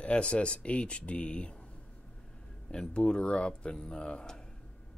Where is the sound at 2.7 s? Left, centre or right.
Centre.